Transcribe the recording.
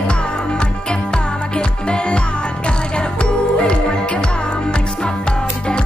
Gotta get a ooh, makes my body dance.